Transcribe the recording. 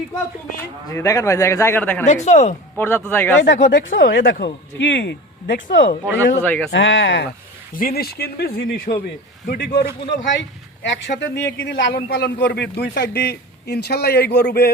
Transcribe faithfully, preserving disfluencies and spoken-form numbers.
কও তুমি? জি দেখেন ভাই, জায়গা জায়গাটা দেখেন আগে। দেখছো? পর্যাপ্ত জায়গা আছে। এই দেখো, দেখছো, এই দেখো কি দেখছো, পর্যাপ্ত জায়গা আছে, হ্যাঁ, জিনিস কিনবি জিনিস হবে। দুটি গরু কোনো ভাই একসাথে নিয়ে কিনি লালন পালন করবি, দুই সাইড দিয়ে ইনশাল্লাহ এই গরু।